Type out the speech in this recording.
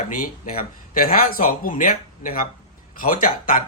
บนี้นะครับ แต่ถ้า 2 ปุ่มเนี้ยนะครับเขาจะตัด